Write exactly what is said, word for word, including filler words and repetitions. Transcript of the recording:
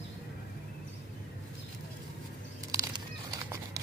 (no speech)